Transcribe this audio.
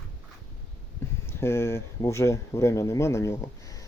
Бо вже время нема на нього.